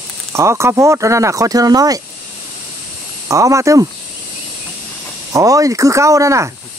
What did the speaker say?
ອໍ ເຂົ້າໂພດອັນນັ້ນນະ ຄ່ອຍເທື່ອລະໜ້ອຍ. ເອົາມາຕື່ມ. ໂອ້ຍ ຄືເກົ່ານັ້ນນະ.